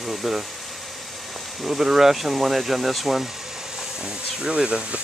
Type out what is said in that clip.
A little bit of rash on one edge on this one. And it's really the